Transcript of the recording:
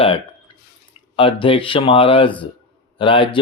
अध्यक्ष महाराज, राज्य.